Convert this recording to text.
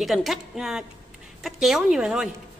Chỉ cần cắt chéo như vậy thôi.